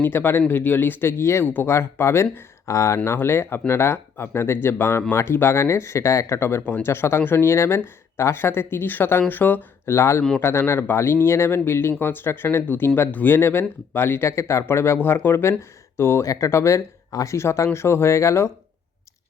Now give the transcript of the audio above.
নিতে পারেন, ভিডিও লিস্টে গিয়ে উপকার পাবেন। আর না হলে আপনারা আপনাদের যে মাটি বাগানের সেটা একটা টবের 50% নিয়ে নেবেন, তার সাথে 30% লাল মোটা দানার বালি নিয়ে নেবেন। বিল্ডিং কনস্ট্রাকশানে 2-3 বার ধুয়ে নেবেন বালিটাকে, তারপরে ব্যবহার করবেন। তো একটা টবের 80% হয়ে গেল।